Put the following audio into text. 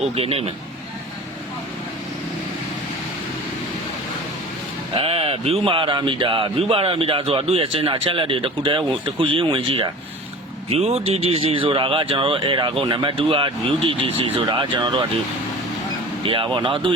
Okay နှိပ်မယ်။အဲ view parameter view parameter ဆိုတာသူ့ရဲ့စင်တာချက်လက်တွေတစ်ခုတည်းတစ်ခုချင်းဝင်ကြည့်တာ။ View TTC ဆိုတာကကျွန်တော်တို့ error code နံပါတ်2က view TTC ဆိုတာကျွန်တော်တို့ကဒီဟာပေါ့နော်သူ့။